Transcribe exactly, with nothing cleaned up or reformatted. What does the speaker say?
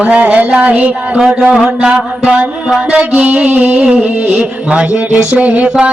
হেলাই corona বন্দগি, মায়ের সেবা।